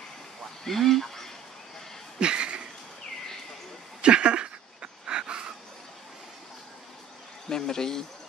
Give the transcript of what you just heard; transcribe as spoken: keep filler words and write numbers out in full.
ចា Memory.